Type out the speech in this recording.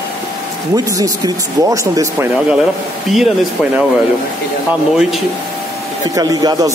Muitos inscritos gostam desse painel, a galera pira nesse painel, velho. À noite fica ligado às